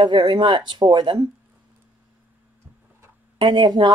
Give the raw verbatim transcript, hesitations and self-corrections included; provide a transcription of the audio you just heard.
Very much for them. And if not,